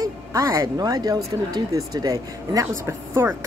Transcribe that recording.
I had no idea I was going to do this today. And that was before.